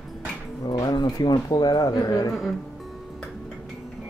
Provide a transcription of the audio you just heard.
Well, I don't know if you want to pull that out of there, Eddie.